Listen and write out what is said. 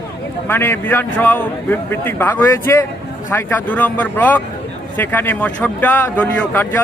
মানে বিধানসভা ভিত্তিক ভাগ হয়েছে। সাঁইথিয়া 2 নম্বর ব্লক, সেখানে মসড্ডা দলীয় কার্যালয়।